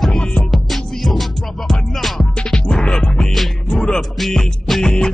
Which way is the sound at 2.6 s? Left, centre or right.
Left.